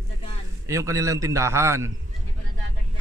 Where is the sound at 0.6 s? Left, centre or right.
Centre.